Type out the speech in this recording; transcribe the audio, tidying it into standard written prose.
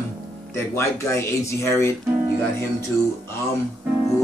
That white guy, Ainsley Harriott, you got him too. Who